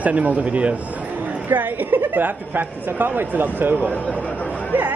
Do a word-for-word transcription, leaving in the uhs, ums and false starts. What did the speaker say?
Send him all the videos. Great. But I have to practice. I can't wait till October. Yeah.